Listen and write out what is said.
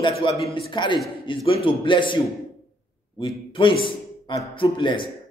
That you have been miscarried is going to bless you with twins and triplets.